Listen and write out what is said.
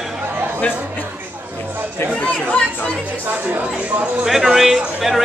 Take a picture. Battery.